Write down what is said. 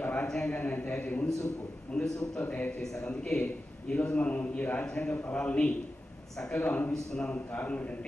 రాజ్యాంగాన్ని ఆయన తయారు మునుసూపుతో తయారు చేశారు. అందుకే ఈరోజు మనం ఈ రాజ్యాంగ ఫలాల్ని చక్కగా అనుభవిస్తున్నాం. కారణం ఏంటంటే.